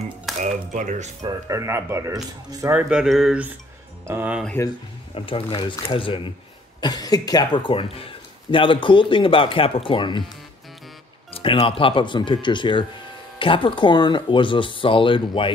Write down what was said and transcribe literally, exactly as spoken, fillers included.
Of Butters, for, or not Butters. Sorry, Butters. Uh, his, I'm talking about his cousin, Capricorn. Now, the cool thing about Capricorn, and I'll pop up some pictures here, Capricorn was a solid white.